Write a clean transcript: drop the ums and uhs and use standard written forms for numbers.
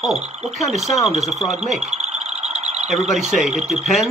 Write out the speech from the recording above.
Oh, what kind of sound does a frog make? Everybody say, it depends.